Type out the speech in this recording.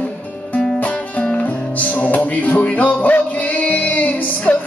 Սողոմի թույնով հոգիս։